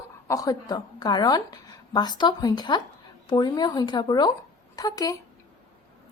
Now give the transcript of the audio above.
অসত্য, কাৰণ বাস্তৱ সংখ্যাত পৰিমেয় সংখ্যাবোৰো থাকে।